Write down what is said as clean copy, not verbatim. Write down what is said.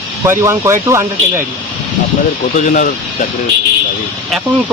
Quarry 1, quarry 2 under Kendra area. আপনাদের কতজনের চাকরির দাবি? এখন?